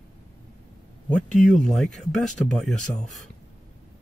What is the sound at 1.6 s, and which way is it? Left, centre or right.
Speech, centre.